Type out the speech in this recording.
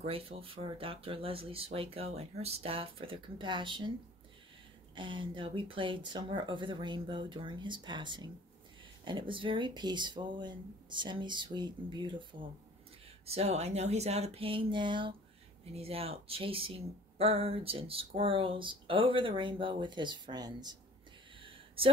Grateful for Dr. Leslie Swaco and her staff for their compassion. And we played Somewhere Over the Rainbow during his passing. And it was very peaceful and semi-sweet and beautiful. So I know he's out of pain now, and he's out chasing birds and squirrels over the rainbow with his friends. So